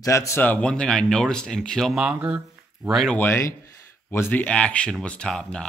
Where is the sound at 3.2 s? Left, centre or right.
Left.